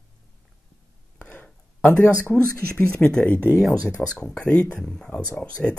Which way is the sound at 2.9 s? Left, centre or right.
Centre.